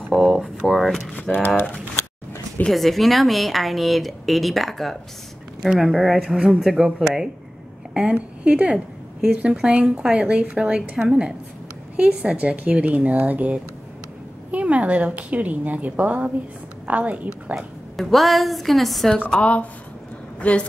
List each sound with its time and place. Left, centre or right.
0.1 s a sound: centre
1.1 s a sound: left
2.7 s a woman's voice: centre
5.7 s a woman's voice: centre; by 17.3 s right
17.9 s a woman's voice: centre
19.3 s speech: left